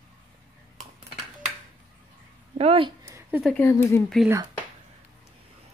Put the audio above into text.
Ay, se está quedando sin pila.